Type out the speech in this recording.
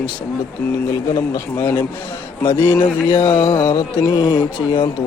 സമ്പത്തും നീ നൽകണം റഹ്മാനെ. മദീന സിയാറത്തിന് ചെയ്യാൻ.